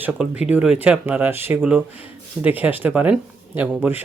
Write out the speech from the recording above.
সকল ভিডিও রয়েছে আপনারা সেগুলো দেখে আসতে পারেন এবং বরিশাল।